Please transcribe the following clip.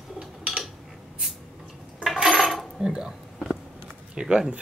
Here you go. Here, go ahead and